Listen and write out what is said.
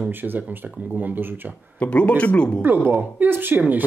Mi się z jakąś taką gumą do rzucia. To Blubo czy Blubu? Blubo. Jest przyjemniejsze.